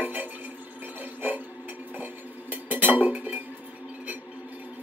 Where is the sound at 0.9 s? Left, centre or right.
Right.